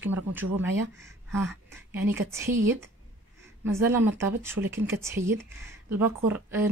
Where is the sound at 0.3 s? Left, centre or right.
Centre.